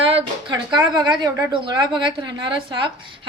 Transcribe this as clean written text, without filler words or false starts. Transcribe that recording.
खडकाळ भागात, एवढ्या डोंगराळ भागात राहणारा साप.